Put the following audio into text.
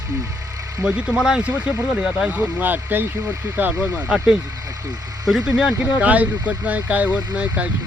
म्हणजे तुम्हाला 80 वर्ष पुढे झाले आता, 80. मग 88 वर्ष चालू आहे माझं. 88. 88. तरी तुम्ही आणखी काय दुखत नाही, काय होत नाही, काय.